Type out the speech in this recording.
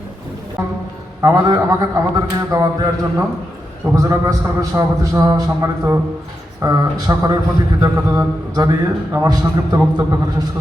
আমাদেরকে দাওয়াত দেওয়ার জন্য উপজেলা প্রেস ক্লাবের সভাপতি সহ সম্মানিত সকলের প্রতি কৃতজ্ঞতা জানিয়ে আমার সংক্ষিপ্ত বক্তব্য এখানে শেষ।